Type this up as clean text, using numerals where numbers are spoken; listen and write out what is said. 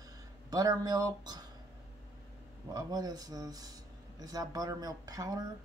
Buttermilk. What is this? Is that buttermilk powder?